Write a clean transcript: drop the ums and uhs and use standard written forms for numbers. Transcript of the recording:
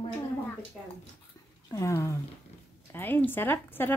Ah. Kain, sarap, sarap.